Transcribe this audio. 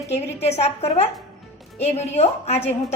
કેવી રીતે સાફ કરવા એ વિડીયો આજે હું.